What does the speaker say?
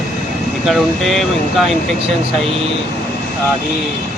ఇక్కడ ఉంటే ఇంకా ఇన్ఫెక్షన్స్ అయ్యి అది.